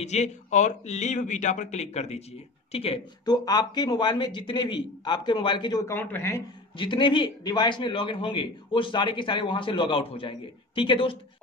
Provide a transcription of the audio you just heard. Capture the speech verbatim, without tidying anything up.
दीजिए और leave beta पर क्लिक कर दीजिए। ठीक है, तो आपके मोबाइल में जितने भी आपके मोबाइल के जो अकाउंट हैं, जितने भी डिवाइस में लॉगिन होंगे वो सारे के सारे वहां से लॉग आउट हो जाएंगे। ठीक है दोस्त।